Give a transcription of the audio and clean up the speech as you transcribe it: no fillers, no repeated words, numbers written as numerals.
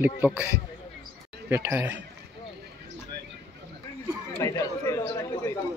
लोग बैठा है।